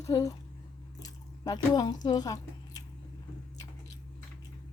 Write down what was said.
คือ ปลาทูของคือค่ะ